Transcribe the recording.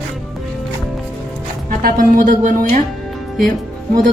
आता आपण मोदक बनवूया. हे मोदक.